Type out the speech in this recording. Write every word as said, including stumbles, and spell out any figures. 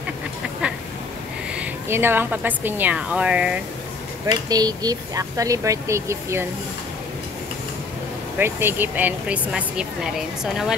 Yun daw ang papasko niya or birthday gift. Actually, birthday gift yun. Birthday gift and Christmas gift na rin. So, nawala.